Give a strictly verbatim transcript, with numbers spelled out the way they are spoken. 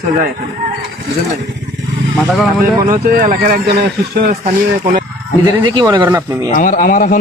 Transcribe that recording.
যায় এখানে, বুঝলেন নাই? আপনি মাথা গরম হলে মনে হচ্ছে এলাকার একজন শীর্ষ স্থানীয় কোনো নিজে নিজে কি মনে করেন আপনি মিয়া? আমার আমার এখন।